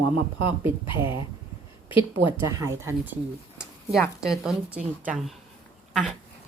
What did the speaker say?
วมาพอกปิดแผล พิษปวดจะหายทันที อยากเจอต้นจริงจัง อ่ะ